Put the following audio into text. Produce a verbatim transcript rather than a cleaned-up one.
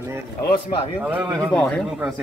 Alô, Simar, viu? Alô, Tudo bom, viu? Bom pra você.